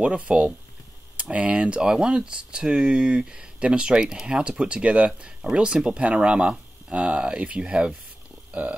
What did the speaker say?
Waterfall, and I wanted to demonstrate how to put together a real simple panorama if you have